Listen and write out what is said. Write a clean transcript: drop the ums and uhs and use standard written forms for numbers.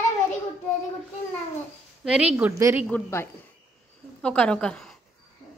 Very good, very குட்னாங்க. Very good, very good boy. உட்கார் உட்கார்.